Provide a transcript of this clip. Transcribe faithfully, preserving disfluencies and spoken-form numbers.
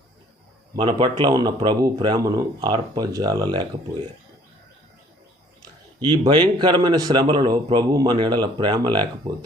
మన పట్ల ఉన్న ప్రభు ప్రేమను ఆర్పజాలలేకపోయారు. ఈ భయంకరమైన శ్రమలలో ప్రభు మన ఎడల ప్రేమ లేకపోతే.